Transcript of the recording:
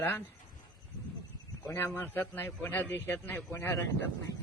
कोण्या माणसात नाही, कोण्या देशात नाही, कोण्या राष्ट्रात नाही.